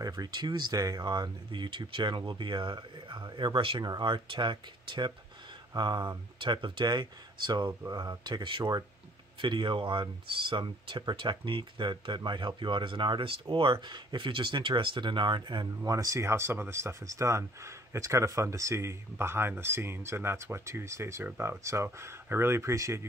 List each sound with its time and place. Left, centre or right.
0.0 s speech: right
6.4 s speech: right
7.8 s speech: right
15.8 s speech: right